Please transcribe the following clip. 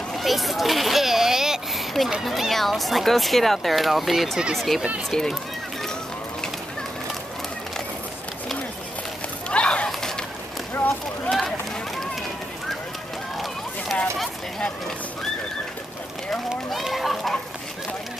Basically it. I mean, there's nothing else. Well, go skate out there and I'll videotape you skating. They're also pretty heavier, but they have their horns.